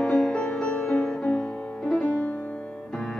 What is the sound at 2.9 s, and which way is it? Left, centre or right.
Music, centre.